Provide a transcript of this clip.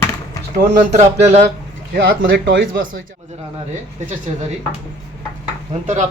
Stone नंतर आपल्याला हे आतमध्ये टॉईज बसवायच्या मध्ये राहणार आहे त्याच्या शेजारी. नंतर.